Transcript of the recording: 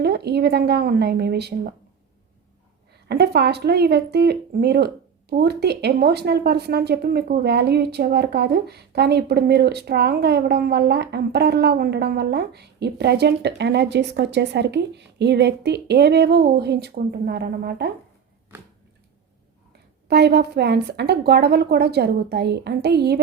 ఈ విధంగా ఉన్నాయి మీ విషయంలో. అంటే ఫాస్ట్లో ఈ వ్యక్తి మీరు పూర్తి ఎమోషనల్ పర్సన్ అని చెప్పి మీకు వాల్యూ ఇచ్చేవారు కాదు. కానీ ఇప్పుడు మీరు స్ట్రాంగ్గా ఇవ్వడం వల్ల, ఎంపరర్లా ఉండడం వల్ల ఈ ప్రజెంట్ ఎనర్జీస్కి వచ్చేసరికి ఈ వ్యక్తి ఏవేవో ఊహించుకుంటున్నారనమాట. Five of wands అంటే గొడవలు కూడా జరుగుతాయి. అంటే ఈ